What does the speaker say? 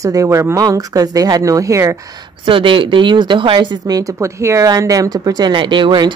So they were monks because they had no hair. So they used the horse's mane to put hair on them to pretend like they weren't.